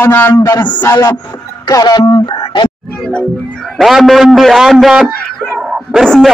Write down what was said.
Kanan dari sayap kanan, namun dianggap bersiap.